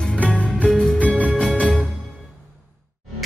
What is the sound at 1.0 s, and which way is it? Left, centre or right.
Music, left.